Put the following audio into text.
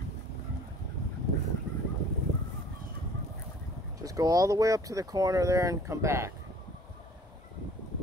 Just go all the way up to the corner there and come back.